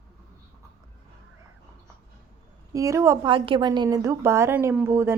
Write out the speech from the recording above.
ಇರುವ ಭಾಗ್ಯವ ನೆನೆದು ಬಾರನೆಂಬುದನ್ನು.